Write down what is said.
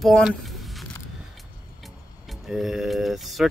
One is